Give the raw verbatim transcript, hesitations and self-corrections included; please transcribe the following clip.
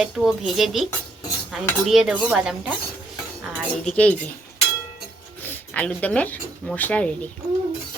একটু ও ভেজে দিক, আমি গুঁড়িয়ে দেবো বাদামটা। আর এদিকে এই যে আলুর দমের মশলা রেডি।